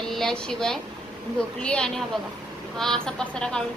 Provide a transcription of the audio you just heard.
आल्याशिवाय झोपली. आणि हा बघा, हा असा पसारा काढून.